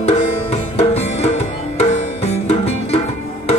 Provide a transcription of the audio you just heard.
(no speech)